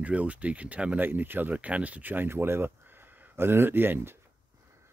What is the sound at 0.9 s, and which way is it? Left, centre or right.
Speech, right.